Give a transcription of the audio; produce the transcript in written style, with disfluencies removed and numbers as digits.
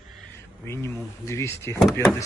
Мінімум 250.